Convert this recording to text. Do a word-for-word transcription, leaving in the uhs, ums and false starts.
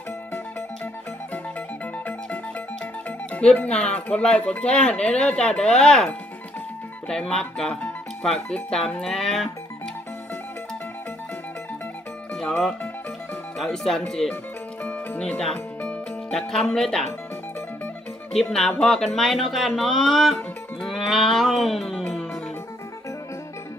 คลิปหน้ากดไลค์กดแชร์ให้เด้อจ้าเด้อ ผู้ใดมักก็ฝากติดตามนะ เดี๋ยว สาวอีสานสิ นี่จ้ะ จะคำเลยจ้ะ คลิปหน้าพ้อกันใหม่เนาะค่ะเนาะ อ้าว